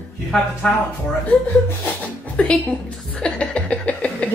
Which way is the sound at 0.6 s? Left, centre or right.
Left.